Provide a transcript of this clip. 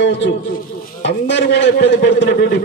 అందరూ కూడా ఇబ్బంది పడుతున్నటువంటి.